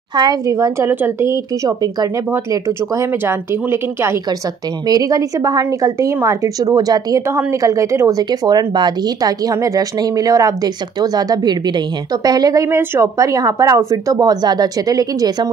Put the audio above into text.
Hi everyone, चलो चलते ही ईद की शॉपिंग करने। बहुत लेट हो चुका है मैं जानती हूँ, लेकिन क्या ही कर सकते हैं। मेरी गली से बाहर निकलते ही मार्केट शुरू हो जाती है, तो हम निकल गए थे रोज़े के फ़ौरन बाद ही, ताकि हमें रश नहीं मिले। और आप देख सकते हो ज़्यादा भीड़ भी नहीं है। तो पहले गई मैं इस शॉप पर, यहाँ पर आउटफिट तो बहुत ज़्यादा अच्छे थे, लेकिन जैसा